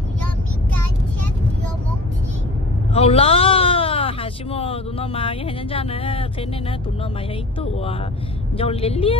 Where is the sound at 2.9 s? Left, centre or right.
Centre.